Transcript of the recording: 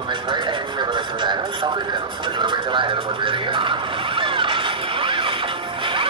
सबैजना।